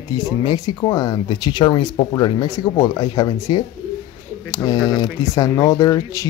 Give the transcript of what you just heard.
This in Mexico, and the chicharron is popular in Mexico, but I haven't seen it. This another.